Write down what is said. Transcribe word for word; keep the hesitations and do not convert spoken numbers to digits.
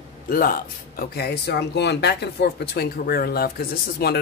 love. Okay, so I'm going back and forth between career and love because this is one of